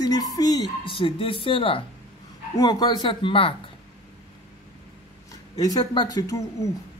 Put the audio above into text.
Signifie ce dessin-là ou encore cette marque? Et cette marque se trouve où?